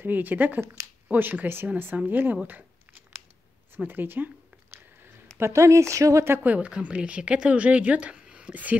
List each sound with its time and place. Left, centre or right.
0.0 s speech: right
2.4 s a sound: right
5.4 s speech: right
6.4 s speech: right
6.7 s speech: right